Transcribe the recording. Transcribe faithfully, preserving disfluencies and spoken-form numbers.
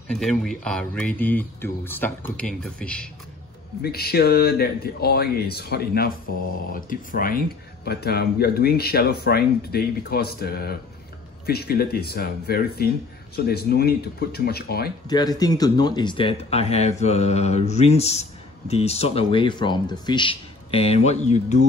And then we are ready to start cooking the fish. Make sure that the oil is hot enough for deep frying, but um, we are doing shallow frying today because the fish fillet is uh, very thin, so there's no need to put too much oil. The other thing to note is that I have uh, rinsed the salt away from the fish, and what you do